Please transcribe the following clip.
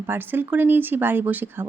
Parcel করে নিয়েছি, বাড়ি বসে খাবো।